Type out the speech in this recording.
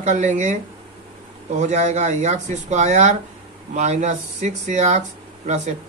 कर लेंगे तो हो जाएगा x square minus 6x plus